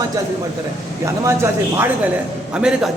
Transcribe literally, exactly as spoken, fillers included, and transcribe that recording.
ಚಾಲೀಸಾ ಮಾಡ್ತಾರೆ. ಈ ಹನುಮಾನ್ ಚಾಲೀಸಾ ಮಾಡಿದ ಮೇಲೆ ಅಮೇರಿಕ.